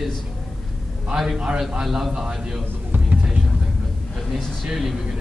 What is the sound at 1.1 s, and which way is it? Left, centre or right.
A man's voice, centre.